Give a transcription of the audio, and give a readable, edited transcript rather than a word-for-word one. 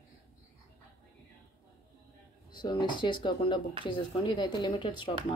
So miss చేసుకోకుండా book చేసేసుకోండి. ఇదైతే లిమిటెడ్ స్టాక్.